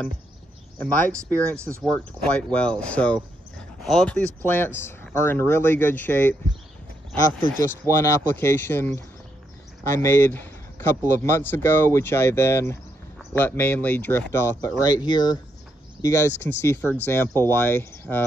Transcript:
In my experience, has worked quite well. So all of these plants are in really good shape after just one application I made a couple of months ago, which I then let mainly drift off. But right here, you guys can see, for example, why